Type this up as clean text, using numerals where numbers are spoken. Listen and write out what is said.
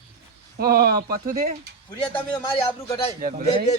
ઓ પથુદે. ભુરિયા, તમે તો મારી આબરૂ કઢાઈ. બે બે.